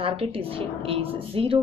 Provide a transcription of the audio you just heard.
Target is hit is 0.